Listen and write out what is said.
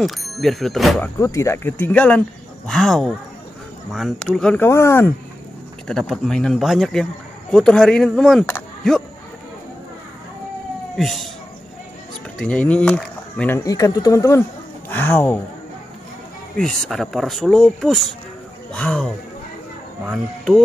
Biar video terbaru aku tidak ketinggalan. Wow, mantul kawan-kawan. Kita dapat mainan banyak yang kotor hari ini teman-teman. Yuk. Ih, sepertinya ini mainan ikan tuh teman-teman. Wow. Ih, ada Parasaurolophus. Wow, mantul.